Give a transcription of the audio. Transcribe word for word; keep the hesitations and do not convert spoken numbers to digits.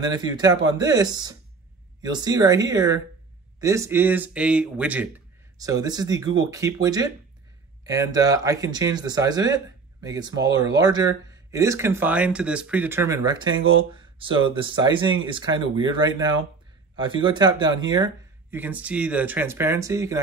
And then if you tap on this, you'll see right here, this is a widget. So this is the Google Keep widget, and uh, I can change the size of it, make it smaller or larger. It is confined to this predetermined rectangle, so the sizing is kind of weird right now. Uh, if you go tap down here, you can see the transparency. You can